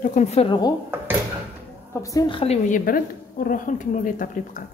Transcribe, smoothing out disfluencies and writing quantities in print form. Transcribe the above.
دوك نفرغو طبسي ونخليوه يبرد ونروحو نكملو l'étape اللي بقات.